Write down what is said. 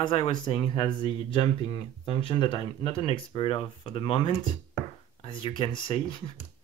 As I was saying, it has the jumping function that I'm not an expert of for the moment, as you can see.